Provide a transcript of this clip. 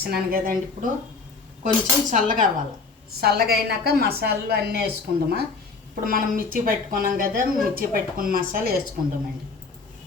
వేసినాను కదండి. ఇప్పుడు కొంచెం చల్లగా అవ్వాలి. చల్లగా అయినాక మసాలాలు అన్నీ వేసుకుందామా. ఇప్పుడు మనం మిర్చి పెట్టుకున్నాం కదా, మిర్చి పెట్టుకున్న మసాలా వేసుకుందామండి.